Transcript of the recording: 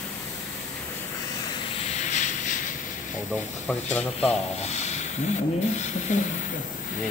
너무 급하게 칠하셨다. 응? 아니요. 천천히. 예.